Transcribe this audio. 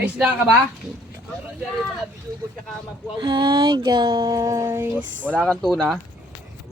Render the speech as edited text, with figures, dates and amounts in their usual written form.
Isda ka ba? Hi guys. Wala kang tuna?